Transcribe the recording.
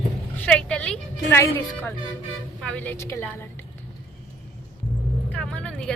Straight వెళ్ళి right తీసుకోవాలి మా విలేజ్కి వెళ్ళాలంటే. కామన్ ఉంది.